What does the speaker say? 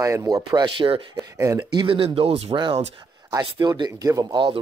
More pressure. And even in those rounds, I still didn't give him all the